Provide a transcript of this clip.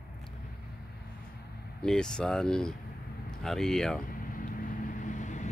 Nissan Ariya.